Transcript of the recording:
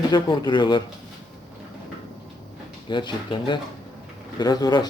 Bize kurduruyorlar. Gerçekten de biraz uğraş.